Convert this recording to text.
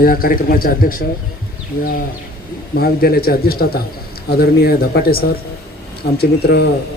या कार्यक्रमाचे अध्यक्ष, या महाविद्यालयाचे अधिष्ठाता आदरणीय धपाटे सर, आमचे मित्र.